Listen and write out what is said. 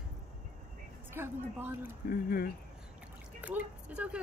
It's grabbing the bottom. Mm-hmm. Ooh, it's okay.